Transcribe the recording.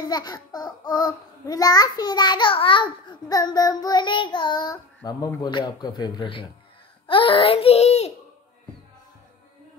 Glass मिला दो आप बम बम बोलेगा। बम बम बोले आपका फेवरेट है। जी।